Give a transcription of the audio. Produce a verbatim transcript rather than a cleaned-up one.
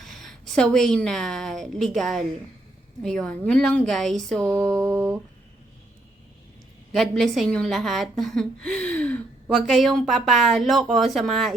Sa way na legal. Ayun. Yun lang, guys. So, God bless sa inyong lahat. Huwag kayong papaloko sa mga.